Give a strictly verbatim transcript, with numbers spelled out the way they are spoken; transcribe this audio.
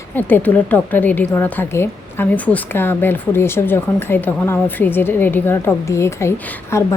তেঁতুলের টকটা রেডি করা থাকে। আমি ফুচকা, বেলপুরি এসব যখন খাই তখন আমার ফ্রিজে রেডি করা টক দিয়ে খাই। আর।